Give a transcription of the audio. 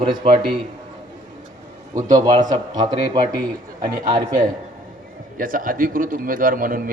Congress party, Uddhav Balasaheb Thackeray party आणि RPI याचा अधिकृत उमेदवार म्हणून मी.